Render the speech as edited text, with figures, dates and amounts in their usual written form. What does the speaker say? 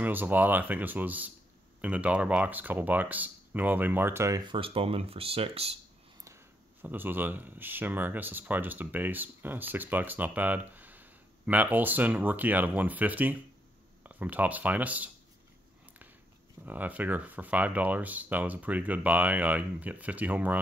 Samuel Zavala, I think this was in the dollar box, couple bucks. Noelvi Marte, first Bowman for $6. I thought this was a shimmer. I guess it's probably just a base. $6, not bad. Matt Olson, rookie out of 150 from Topps Finest. I figure for $5, that was a pretty good buy. You can get 50 home runs.